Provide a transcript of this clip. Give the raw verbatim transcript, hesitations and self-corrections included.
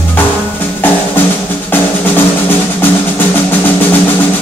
(no speech)